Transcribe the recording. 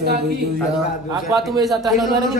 Tá aqui. Há 4 meses atrás nós não era.